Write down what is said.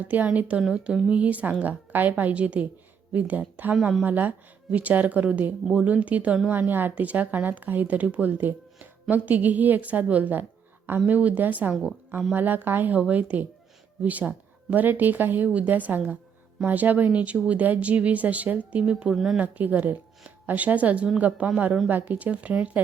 आरती आणि तनू, तुम्हीही सांगा काय पाहिजे ते. विद्या, थांब, आम्हाला विचार करू दे. बोलून ती तनू आणि आरतीच्या कानात काहीतरी बोलते. मग तिघीही एकसाथ बोलतात, आम्ही उद्या सांगू आम्हाला काय हवंय ते. विशाल, बरं ठीक आहे, उद्या सांगा. माझ्या बहिणीची उद्या जी विश असेल ती मी पूर्ण नक्की करेल. अशाच अजून गप्पा मारून बाकीचे फ्रेंड्स.